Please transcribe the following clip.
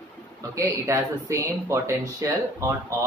Okay, it has the same potential on all.